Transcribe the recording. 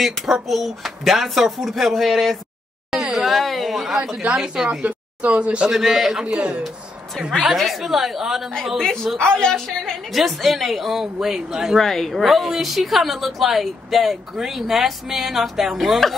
Big purple dinosaur fruity pebble head ass. Right. Like the dinosaur off the stones and shit. Other than that, I'm cool. I just feel like all them hoes look all y'all sharing that nigga? Just in their own way. Like, right. Rolly, she kind of looked like that green mask man off that one.